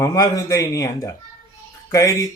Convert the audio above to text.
હૃદયની અંદર કઈ રીતે.